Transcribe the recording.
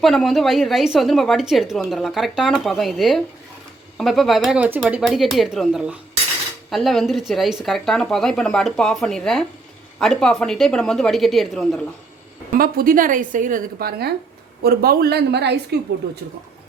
இப்போ நம்ம வந்து ரைஸை வந்து நம்ம வடித்து எடுத்துகிட்டு வந்துடலாம். கரெக்டான பதம் இது. நம்ம இப்போ வேக வச்சு வடிகட்டி எடுத்துகிட்டு வந்துடலாம். நல்லா வெந்துருச்சு ரைஸ், கரெக்டான பதம். இப்போ நம்ம அடுப்பு ஆஃப் பண்ணிடுறேன். அடுப்பு ஆஃப் பண்ணிவிட்டு இப்போ நம்ம வந்து வடிகட்டி எடுத்துகிட்டு வந்துடலாம். நம்ம புதினா ரைஸ் செய்கிறதுக்கு பாருங்கள், ஒரு பவுலில் இந்த மாதிரி ஐஸ் க்யூப் போட்டு வச்சுருக்கோம்.